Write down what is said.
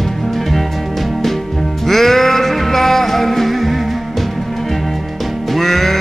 There's a valley where